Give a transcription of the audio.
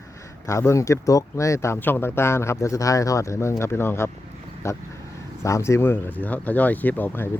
ถ้าเบิ่งเก็บตกในตามช่องต่างๆนะครับเดี๋ยวสุดท้ายทอดให้เบิ่งครับพี่น้องครับ จาก3-4มื้อก็สิทยอยคลิปออกมาให้